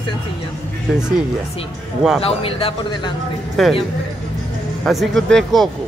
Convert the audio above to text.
Sencilla. Sencilla. Sí. Guapa. La humildad por delante. ¿Serio? Siempre. Así que usted es coco.